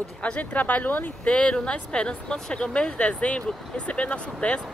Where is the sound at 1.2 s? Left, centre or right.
Centre.